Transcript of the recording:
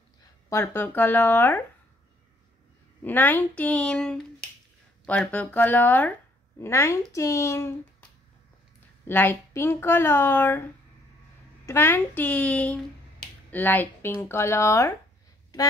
Purple color 19. Purple color 19. Light pink color 20. Light pink color.